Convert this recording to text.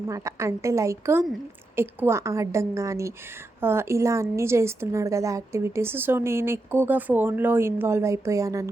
అంటే లైక్ ఎక్కువ ఆడడం కానీ ఇలా అన్నీ చేస్తున్నాడు కదా యాక్టివిటీస్. సో నేను ఎక్కువగా ఫోన్లో ఇన్వాల్వ్ అయిపోయాను.